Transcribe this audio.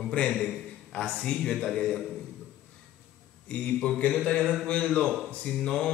¿Comprenden? Así yo estaría de acuerdo. ¿Y por qué no estaría de acuerdo si no?